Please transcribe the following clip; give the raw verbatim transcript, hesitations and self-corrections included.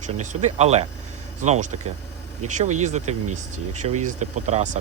Що не сюди, але знову ж таки, якщо ви їздите в місті, якщо ви їздите по трасах,